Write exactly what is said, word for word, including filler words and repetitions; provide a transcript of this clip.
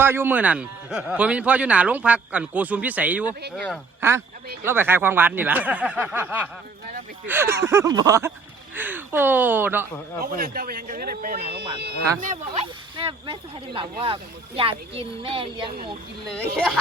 พ่ออยู่มือนั่นผมมีพ่ออยู่หน้าโรงพักอันโกสุมพิสัยอยู่ ฮะเราไปขายความหวานนี่ล่ะ บ่ โอ้เนาะ เอาเจ้าไปยังจะได้ไปหนาโรงพยาบาล ฮะ แม่บอกว่าแม่แม่สายแบบว่าอยากกินแม่เลี้ยงหมูกินเลย